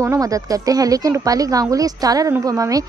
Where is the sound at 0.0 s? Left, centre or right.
Right.